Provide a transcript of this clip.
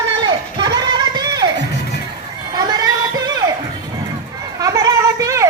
Amaravati, Amaravati, Amaravati.